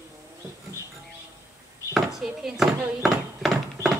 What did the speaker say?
切片切厚一点。